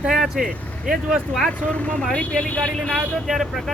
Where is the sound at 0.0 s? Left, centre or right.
Centre.